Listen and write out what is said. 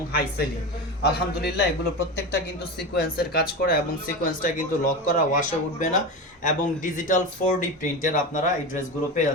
High selling আলহামদুলিল্লাহ। এগুলো প্রত্যেকটা কিন্তু সিকোয়েন্সের কাজ করে এবং সিকোয়েন্সটা কিন্তু লক করা, ওয়াশে উঠবে না এবং ডিজিটাল 4D প্রিন্টের আপনারা এই ড্রেসগুলো পেয়ে।